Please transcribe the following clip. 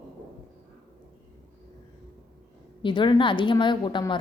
இதோட இன்னும் அதிகமாகவே கூட்டமாக.